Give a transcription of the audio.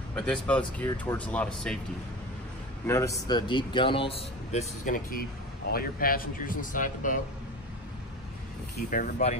But this boat's geared towards a lot of safety. Notice the deep gunnels. This is going to keep all your passengers inside the boat and keep everybody